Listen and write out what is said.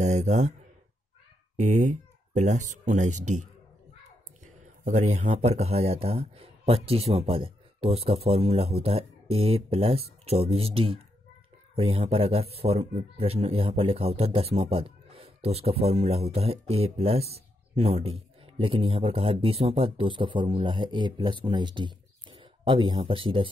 जाएगा a plus 19d। अगर यहाँ पर कहा जाता 25वां पद तो उसका फॉर्मूला होता है a plus 24d। और यहाँ पर अगर प्रश्न यहाँ पर लिखा होता 10वां पद तो उसका फॉर्मूला होता है a plus 9d। लेकिन यहाँ पर कहा है 20वां पद तो उसका फॉर्मूला है a plus 19d। अब यहाँ पर सीधा।